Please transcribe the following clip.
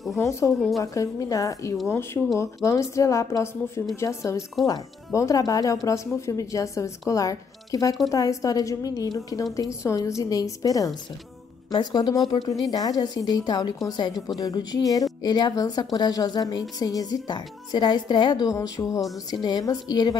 O Hong Seok-ho, a Kang Mina e o Won Shu-ho vão estrelar o próximo filme de ação escolar. Bom Trabalho é o próximo filme de ação escolar que vai contar a história de um menino que não tem sonhos e nem esperança. Mas quando uma oportunidade acidental lhe concede o poder do dinheiro, ele avança corajosamente sem hesitar. Será a estreia do Hong Shu-ho nos cinemas e ele vai